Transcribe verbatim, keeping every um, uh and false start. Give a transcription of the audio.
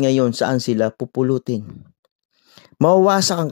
Ngayon, saan sila pupulutin? Mawawasak ang